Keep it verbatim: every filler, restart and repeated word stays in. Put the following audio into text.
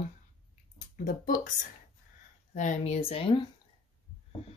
The books that I'm using.